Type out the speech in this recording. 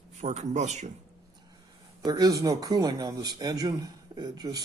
for combustion. There is no cooling on this engine. It just